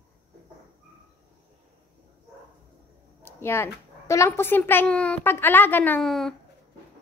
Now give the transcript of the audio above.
Yan. Ito lang po simpleng pag-alaga ng